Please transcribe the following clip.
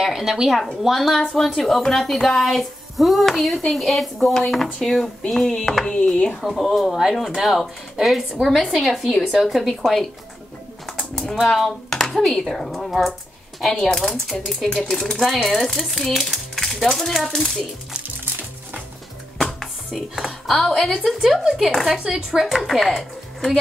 And then we have one last one to open up, you guys. Who do you think it's going to be? Oh, I don't know. We're missing a few, so it could be quite, well, it could be either of them or any of them, because we could get duplicates. But anyway, let's just see. Just open it up and see. Let's see. Oh, and it's a duplicate. It's actually a triplicate. So we